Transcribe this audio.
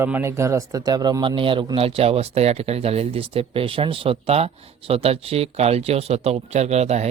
प्रमाणे घर असतं त्याप्रमाणे या रुग्णालयाची अवस्था या ठिकाणी झालेली दिसते. पेशंट स्वतः स्वतःची काळजी व स्वतः उपचार करत आहे.